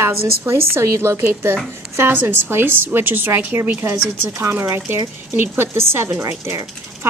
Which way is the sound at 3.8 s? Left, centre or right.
Right.